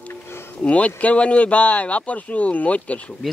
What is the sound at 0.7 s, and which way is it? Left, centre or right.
Speech, left.